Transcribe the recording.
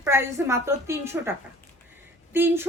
Price হচ্ছে মাত্র 300 টাকা। 300।